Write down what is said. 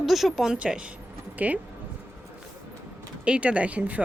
1450। ওকে, এইটা দেখেন।